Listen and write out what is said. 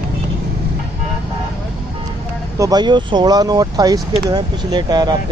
तो भाइयों 16 9 28 के जो है पिछले टायर आप।